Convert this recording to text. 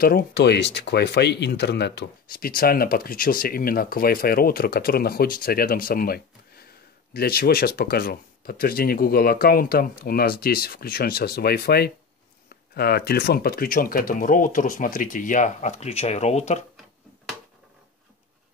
То есть к Wi-Fi интернету. Специально подключился именно к Wi-Fi роутеру, который находится рядом со мной. Для чего, сейчас покажу. Подтверждение Google аккаунта. У нас здесь включен сейчас Wi-Fi. Телефон подключен к этому роутеру. Смотрите, я отключаю роутер.